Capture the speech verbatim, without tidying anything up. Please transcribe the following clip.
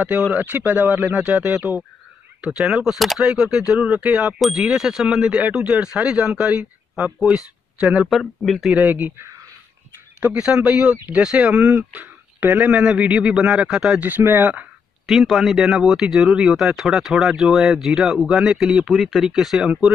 चाहते हैं और अच्छी पैदावार लेना चाहते हैं तो तो चैनल को सब्सक्राइब करके ज़रूर रखें। आपको जीरे से संबंधित ए टू जेड सारी जानकारी आपको इस चैनल पर मिलती रहेगी। तो किसान भाइयों, जैसे हम पहले मैंने वीडियो भी बना रखा था जिसमें तीन पानी देना बहुत ही ज़रूरी होता है। थोड़ा थोड़ा जो है जीरा उगाने के लिए पूरी तरीके से अंकुर।